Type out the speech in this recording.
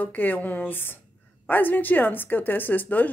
O que? Uns quase 20 anos que eu tenho esses dois.